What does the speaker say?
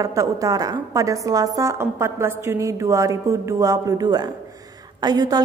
Jakarta Utara pada Selasa 14 Juni 2022. Ayuta.